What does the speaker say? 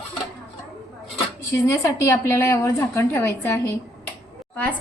शिजण्यासाठी आपल्याला यावर झाकण ठेवायचं आहे. 5.